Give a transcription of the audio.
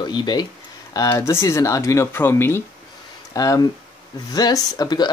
Or eBay. This is an Arduino Pro Mini.